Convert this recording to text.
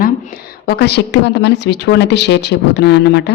ఒక శక్తివంతమైన switch board అయితే షేర్ చేయబోతున్నాను అన్నమాట.